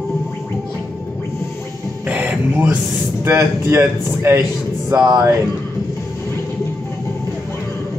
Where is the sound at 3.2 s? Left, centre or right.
Right.